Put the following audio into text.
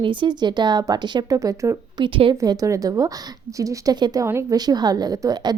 নিয়েছি, যেটা পাটিসাপটা পিঠের ভেতরে দেবো। জিনিসটা খেতে অনেক বেশি ভালো লাগে। তো।